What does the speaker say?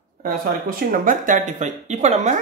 Sorry, question number 35. இப்போ நம்ம